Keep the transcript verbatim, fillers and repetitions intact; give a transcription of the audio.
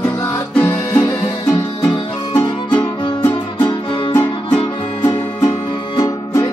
Darte.